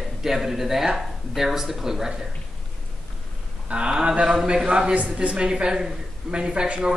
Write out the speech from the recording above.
Debited to that. There was the clue right there. That ought to make it obvious that this manufacturing.